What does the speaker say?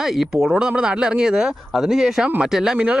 ഈ pole rod നമ്മുടെ നാട്ടിൽ ഇറങ്ങിയത്. അതിനുശേഷം മറ്റെല്ലാ മീനുകളും.